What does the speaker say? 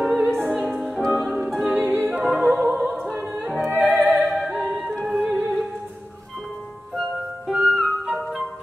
An die roten Lippen drückt.